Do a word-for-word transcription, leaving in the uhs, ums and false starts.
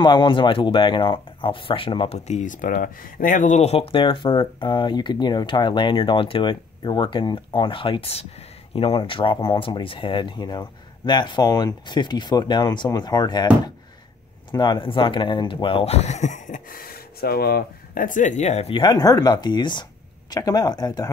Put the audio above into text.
My ones in my tool bag, and I'll, I'll freshen them up with these. But uh, and they have the little hook there for uh, you could, you know, tie a lanyard onto it. You're working on heights. You don't want to drop them on somebody's head. You know, that falling fifty foot down on someone's hard hat. It's not it's not gonna end well. So uh, that's it. Yeah, if you hadn't heard about these, check them out at the